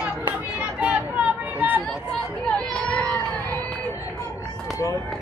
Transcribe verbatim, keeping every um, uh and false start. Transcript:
They said opposite.